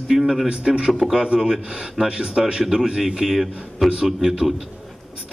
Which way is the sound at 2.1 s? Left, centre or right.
Right.